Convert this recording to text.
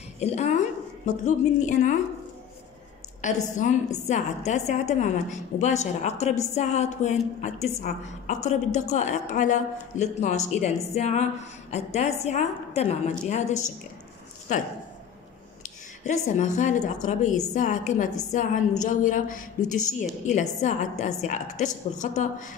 الآن مطلوب مني أنا أرسم الساعة 9 تماما، مباشرة عقرب الساعات وين؟ على 9، عقرب الدقائق على 12، إذا الساعة 9 تماما بهذا الشكل. طيب، رسم خالد عقربي الساعة كما في الساعة المجاورة لتشير إلى الساعة 9. اكتشفوا الخطأ.